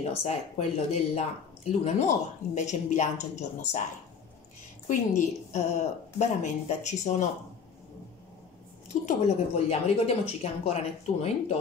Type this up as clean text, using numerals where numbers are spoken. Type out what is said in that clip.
Se è quello della luna nuova, invece in Bilancia il giorno 6. Quindi veramente ci sono tutto quello che vogliamo. Ricordiamoci che ancora Nettuno è in